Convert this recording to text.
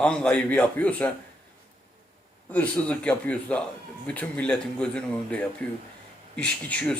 Kan kaybı yapıyorsa, hırsızlık yapıyorsa, bütün milletin gözünün önünde yapıyor. İçki içiyorsa.